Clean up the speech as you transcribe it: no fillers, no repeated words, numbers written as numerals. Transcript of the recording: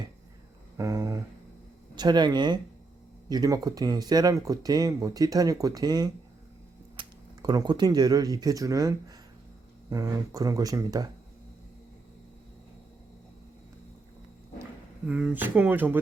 차량에 유리막 코팅, 세라믹 코팅, 뭐 티타늄 코팅 그런 코팅제를 입혀주는 그런 것입니다. 시공을 전부.